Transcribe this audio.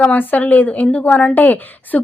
అస్సలు లేదు. ఎందుకు అనంటే.